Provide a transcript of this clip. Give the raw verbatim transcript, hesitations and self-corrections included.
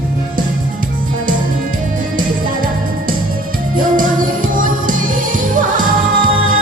사랑, 우리 사랑 영원히 못 지워.